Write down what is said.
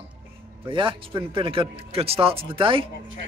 But yeah, it's been a good start to the day.